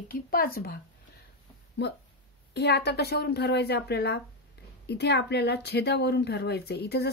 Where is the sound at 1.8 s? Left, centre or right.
Left.